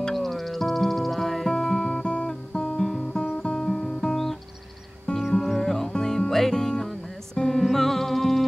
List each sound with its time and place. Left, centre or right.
0.0 s music: centre
5.1 s music: centre
5.6 s music: centre